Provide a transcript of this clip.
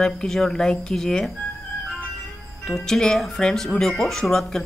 कीजिए और लाइक कीजिए। तो चलिए फ्रेंड्स, वीडियो को शुरुआत करते।